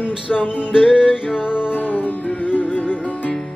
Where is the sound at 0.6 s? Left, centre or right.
Centre.